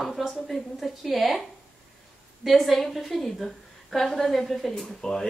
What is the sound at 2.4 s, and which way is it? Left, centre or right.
A woman's voice, centre.